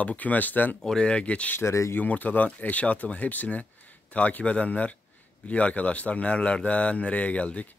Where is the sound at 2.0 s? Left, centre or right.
Left.